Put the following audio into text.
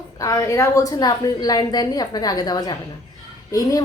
আর এরা বলছে না, আপনি লাইন দেননি, আপনাকে আগে দেওয়া যাবে না। এই নিয়ে।